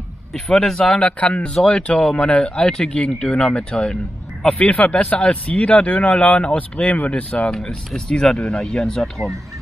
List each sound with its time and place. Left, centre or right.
0.3 s speech: centre
7.5 s speech: centre